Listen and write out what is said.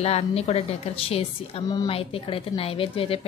ఇలా అన్నీ కూడా డెకరేట్ చేసి అమ్మమ్మ అయితే ఇక్కడైతే నైవేద్యం అయితే.